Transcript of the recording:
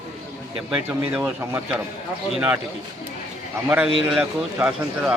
79వ సంవత్సరం ఈనాటికి అమరవీరులకు స్వాతంత్ర.